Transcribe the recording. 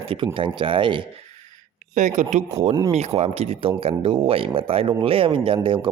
ที่พึ่งทางใจ และก็ทุกคนมีความคิดที่ตรงกันด้วย เมื่อตายลงแล้ววิญญาณเดิมก็